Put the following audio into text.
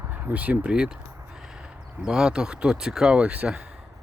Усім привіт! Багато хто цікавився.